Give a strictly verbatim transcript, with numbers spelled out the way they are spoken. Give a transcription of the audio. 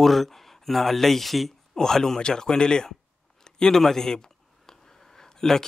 Na Al-Laythi wa halumajara kuendelea. Hiyo ndio madhehebu. Lakini.